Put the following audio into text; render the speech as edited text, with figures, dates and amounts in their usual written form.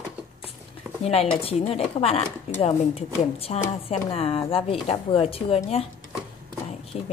Như này là chín rồi đấy các bạn ạ. Bây giờ mình thử kiểm tra xem là gia vị đã vừa chưa nhé. Đấy, khi